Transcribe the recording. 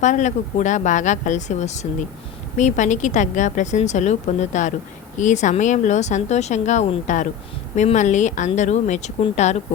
వ్యాపారులకు కూడా బాగా కలిసి వస్తుంది. మీ పనికి తగ్గ ప్రశంసలు పొందుతారు. ఈ సమయంలో సంతోషంగా ఉంటారు. మిమ్మల్ని అందరూ మెచ్చుకుంటారు.